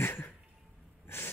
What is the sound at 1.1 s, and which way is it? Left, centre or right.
Gasp, left.